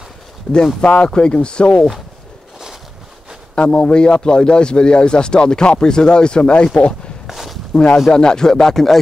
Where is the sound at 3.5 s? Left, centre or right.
Left.